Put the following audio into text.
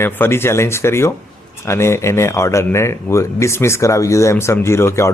ફરી ચેલેન્જ કર્યો અને એને ઓર્ડરને ડિસમિસ કરાવી દીધો, એમ સમજી લો કે.